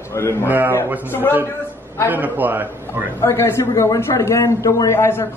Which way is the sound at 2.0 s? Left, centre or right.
Right.